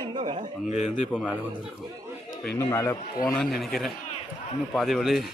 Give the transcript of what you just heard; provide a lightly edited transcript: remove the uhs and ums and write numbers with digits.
அங்கேருந்து இப்போ மேலே வந்திருக்கோம். இப்போ இன்னும் மேலே போகணுன்னு நினைக்கிறேன். இன்னும் பாதி வழி.